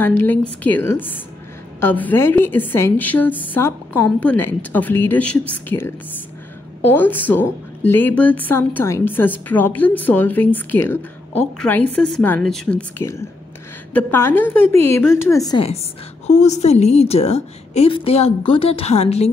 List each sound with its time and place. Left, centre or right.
0.0 s a woman's voice: centre; by 19.3 s left